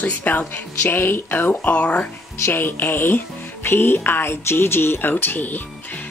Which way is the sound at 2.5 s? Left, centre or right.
Left.